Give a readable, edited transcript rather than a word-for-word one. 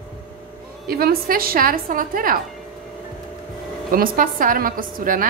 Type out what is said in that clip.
E vamos fechar essa lateral. Vamos passar uma costura na